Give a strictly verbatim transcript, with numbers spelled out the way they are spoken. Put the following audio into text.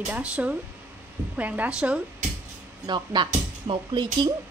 Đá sứ, khoan đá sứ, đọt đặc một ly chín.